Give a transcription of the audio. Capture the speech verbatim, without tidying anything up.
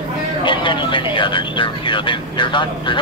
And many, many others. They're, you know, they, they're not, they're